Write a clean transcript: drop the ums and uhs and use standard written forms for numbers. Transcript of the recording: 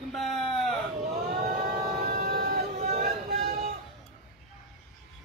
أكبر.